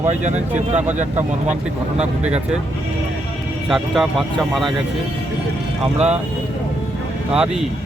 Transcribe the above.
সবাই জানেন চেতরাগঞ্জে একটা মর্মান্তিক ঘটনা ঘটে গেছে, 4টা বাচ্চা মারা গেছে। আমরা তারই